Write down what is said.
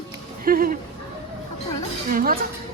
응, 하자.